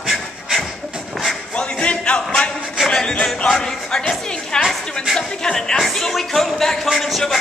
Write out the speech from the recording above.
While he's in out fighting, commanding an army. Ardesi and Cass doing something kind of nasty. So we come back home and shove a